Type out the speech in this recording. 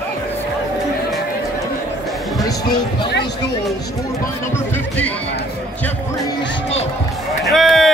Crystal Palace goal scored by number 15, Jeffrey Slope. Hey!